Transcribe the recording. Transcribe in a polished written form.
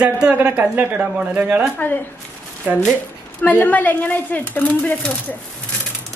അടുത്ത് വെക്കണ കല്ലിട്ടിടാൻ പോണല്ലോ ഞങ്ങളെ. അതെ, കല്ല് മെല്ലെ മെല്ലെ എങ്ങനെ വെച്ചിട്ട് മുമ്പിലൊക്കെ വെച്ച്.